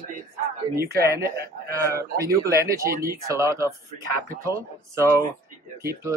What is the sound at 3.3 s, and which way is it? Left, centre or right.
Speech, centre.